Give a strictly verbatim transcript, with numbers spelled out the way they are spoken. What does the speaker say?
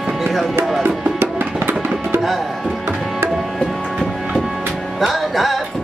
मेरे साथ क्या बात है। हाँ।